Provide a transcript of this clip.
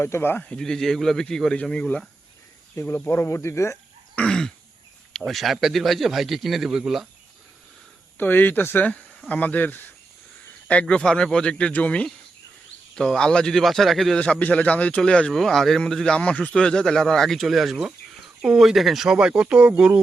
হয়তো বা যদি যে এগুলো বিক্রি করে জমিগুলা, এগুলো পরবর্তীতে ওই সাহেব কাদির ভাই যে ভাইকে কিনে দেবো এগুলা। তো এইটাছে আমাদের অ্যাগ্রো ফার্মের প্রজেক্টের জমি। তো আল্লাহ যদি বাঁচা রাখে 2026 সালে জানুয়ারি চলে আসবো। আর এর মধ্যে যদি আম্মা সুস্থ হয়ে যায় তাহলে আরও আগে চলে আসবো। ওই দেখেন সবাই কত গরু।